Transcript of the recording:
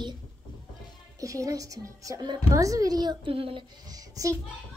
If you're nice to me. So I'm gonna pause the video and I'm gonna see.